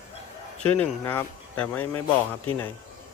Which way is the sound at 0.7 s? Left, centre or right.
Centre.